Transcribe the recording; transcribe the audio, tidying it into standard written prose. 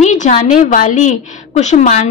जाने वाली कुष्मांडा।